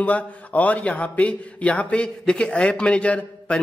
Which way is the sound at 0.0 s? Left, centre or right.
Left.